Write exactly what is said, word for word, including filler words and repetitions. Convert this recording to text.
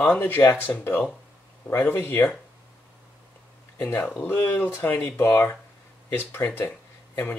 On the Jacksonbill, right over here, in that little tiny bar is printing. And when